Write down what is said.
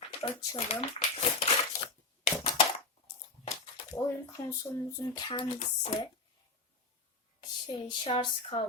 Açalım. Oyun konsolumuzun kendisi şarj kablosu.